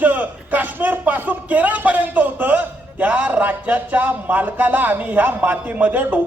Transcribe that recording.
काश्मीर पासून केरळ पर्यंत होतं, त्या राज्याच्या मालकाला आम्ही ह्या मातीमध्ये.